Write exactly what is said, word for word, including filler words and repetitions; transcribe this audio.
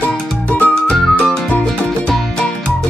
(no speech)